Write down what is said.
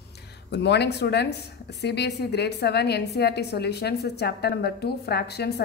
Good morning students. CBSE Grade 7 NCERT Solutions Chapter number 2 Fractions.